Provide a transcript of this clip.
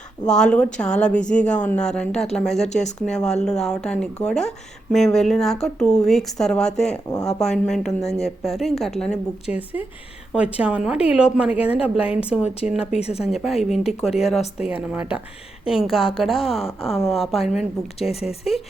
వాళ్ళు కూడా చాలా బిజీగా ఉన్నారంటే అట్లా మెజర్ చేసుకునే వాళ్ళు రావటానికి కూడా మేము వెళ్ళినాక 2 వీక్స్ తర్వాతే అపాయింట్మెంట్ ఉందని చెప్పారు. ఇంకా అట్లనే బుక్ చేసి వచ్చామన్నమాట. ఈ లోపు మనకి ఏంటంటే ఆ బ్లైండ్స్ చిన్న పీసెస్ అని చెప్పి అవి ఇంటికి కొరియర్ వస్తాయి అన్నమాట. ఇంకా అక్కడ అపాయింట్మెంట్ బుక్ చేసేసి.